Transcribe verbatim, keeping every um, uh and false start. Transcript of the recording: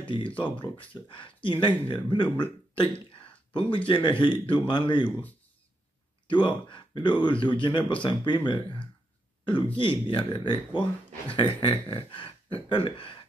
ဒီတော့ဘလို့ညှိနိုင်တယ်မင်းတို့တိတ်ဘုံမကျင်တဲ့ဟိဒုမန်လေးကိုသူကမင်းတို့လူကျင်တဲ့ပတ်စံပေးမယ်အဲ့လိုညှိနေရတယ်လေကွာ။ အဲ့။